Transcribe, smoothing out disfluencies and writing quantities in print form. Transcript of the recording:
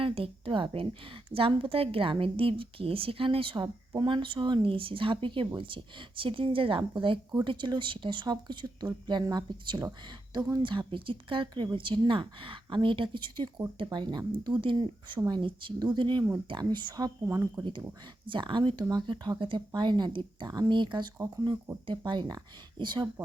দেখতে পাবেন জামপোতা গ্রামে দ্বীপ গিয়ে সেখানে সব প্রমাণসহ নিয়ে এসে ঝাঁপিকে বলছে, সেদিন যা জামপোতায় ঘটেছিল সেটা সব কিছু তোর প্ল্যান মাফিক ছিল। তখন ঝাঁপি চিৎকার করে বলছে, না, আমি এটা কিছুতেই করতে পারি না, দুদিন সময় নিচ্ছি, দুদিনের মধ্যে আমি সব প্রমাণ করে দেবো যে আমি তোমাকে ঠকাতে পারি না দীপ্তা, আমি এ কাজ কখনোই করতে পারি না। এসব।